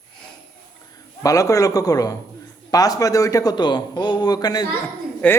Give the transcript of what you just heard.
ভালো করে লক্ষ্য করো, 5 বাদে ওইটা কত? ও ওখানে।